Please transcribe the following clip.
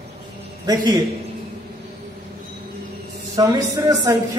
देखिए, सम्मिश्र संख्या।